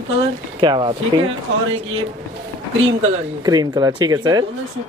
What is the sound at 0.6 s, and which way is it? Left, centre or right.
Speech, centre.